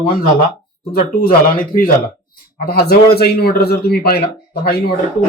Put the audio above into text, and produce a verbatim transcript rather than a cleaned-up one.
One झाला, तुमचा to झाला आणि थ्री झाला. आता हा जवळचा इन्व्हर्टर जर तुम्ही पाहिला तर हा इन्व्हर्टर टू.